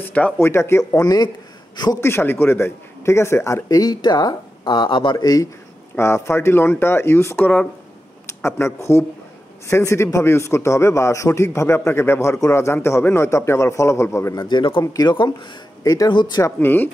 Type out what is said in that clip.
ওইটাকে অনেক শক্তিশালী করে দেয়, ঠিক আছে। আর এইটা আবার এই ফার্টিলনটা ইউজ করার আপনার খুব সেন্সিটিভভাবে ইউজ করতে হবে বা সঠিকভাবে আপনাকে ব্যবহার করা জানতে হবে, নয়তো আপনি আবার ফলাফল পাবেন না। যেরকম কীরকম এইটার হচ্ছে আপনি